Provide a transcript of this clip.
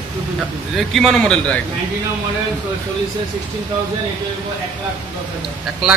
250। এই কিমানৰ মডেল এইখন? 19ৰ মডেল, চলিছে 16,000, এইটো আহিব 1,10,000। 1 লাখ।